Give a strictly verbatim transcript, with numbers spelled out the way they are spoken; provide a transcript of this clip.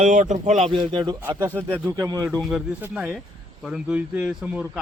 Waterfall आपल्याला त्या डो- आता सध्या धुक्यामुळे डोंगर दिसत नाही, परंतु इथे समोर.